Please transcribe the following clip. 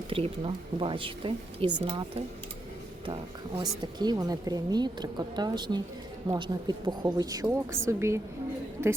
Потрібно бачити і знати. Так, ось такі вони прямі, трикотажні, можна під пуховичок собі.